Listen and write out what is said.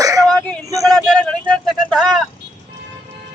ಹಿಂದೂಗಳ ಮೇಲೆ ನಡೀತಾ ಇರ್ತಕ್ಕಂತಹ.